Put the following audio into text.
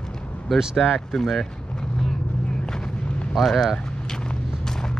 They're stacked in there. Oh yeah.